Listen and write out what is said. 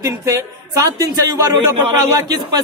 7 दिन से युवा रोडों पर पड़ा हुआ, किस।